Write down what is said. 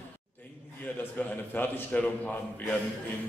Denken wir, dass wir eine Fertigstellung haben werden in